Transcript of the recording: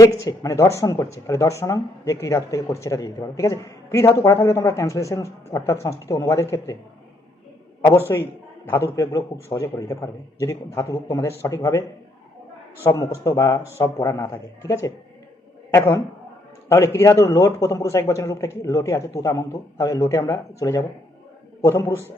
দেখছে মানে দর্শন করছে, তাহলে দর্শনং যে ক্রীধাতু থেকে করছে এটা দিয়ে দিতে পারো, ঠিক আছে। ক্রীধাতু করা থাকলে তোমরা ট্রান্সলেশন অর্থাৎ সংস্কৃত অনুবাদের ক্ষেত্রে অবশ্যই ধাতুর প্রয়োগগুলো খুব সহজে করে দিতে পারবে, যদি ধাতুরূপ তোমাদের সঠিকভাবে সব মুখস্থ বা সব পড়া না থাকে, ঠিক আছে। এখন তাহলে ক্রীধাতুর লোট প্রথম পুরুষ এক বচনের রূপটা কি? লোটে আছে তুতামন্তু, তাহলে লোটে আমরা চলে যাব। প্রথম পুরুষ।